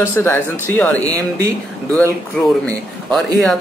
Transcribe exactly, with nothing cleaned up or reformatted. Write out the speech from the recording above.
से Ryzen three और A M D dual core में, और ये।